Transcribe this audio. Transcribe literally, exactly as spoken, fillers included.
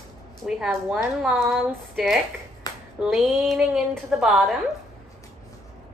We have one long stick leaning into the bottom.